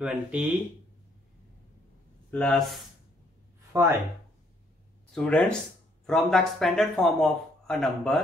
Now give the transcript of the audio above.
20 plus 5. Students, from the expanded form of a number,